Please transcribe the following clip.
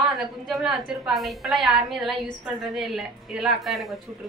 அந்த குஞ்சம்லாம் வச்சிருப்பாங்க. இப்பெல்லாம் யாருமே இதெல்லாம் யூஸ் பண்றதே இல்லை. இதெல்லாம் அக்கா எனக்கு வச்சு விட்டுருக்கு.